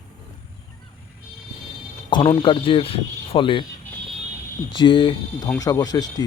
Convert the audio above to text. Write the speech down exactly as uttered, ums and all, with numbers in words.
খনন কার্যের ফলে যে ধ্বংসাবশেষটি।